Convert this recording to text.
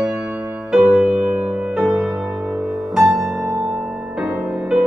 (no speech)